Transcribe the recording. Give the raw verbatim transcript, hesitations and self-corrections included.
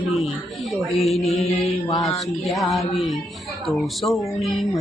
येणे वाची घ्यावे तो सोनी.